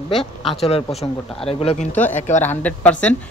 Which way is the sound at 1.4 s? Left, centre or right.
Left.